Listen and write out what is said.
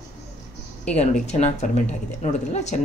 ಈಗ ನೋಡಿ ಚೆನ್ನಾಗಿ ಫರ್ಮೆಂಟ್ ಆಗಿದೆ, ನೋಡಿದ್ರಲ್ಲ. ಚೆನ್ನಾಗಿ.